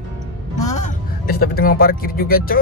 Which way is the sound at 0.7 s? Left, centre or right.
Left.